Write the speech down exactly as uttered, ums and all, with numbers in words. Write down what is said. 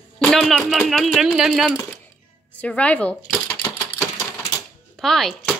Num num num num num num num. Survival. Pie.